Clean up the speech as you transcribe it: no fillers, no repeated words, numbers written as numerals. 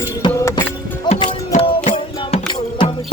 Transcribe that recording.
বিরোধী।